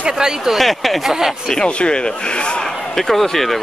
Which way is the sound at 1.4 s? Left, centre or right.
Centre.